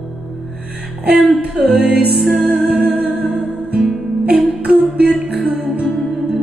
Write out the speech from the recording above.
Em thời xưa, em có biết không?